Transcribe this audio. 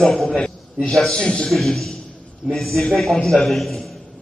Leur problème. Et j'assume ce que je dis. Les évêques ont dit la vérité.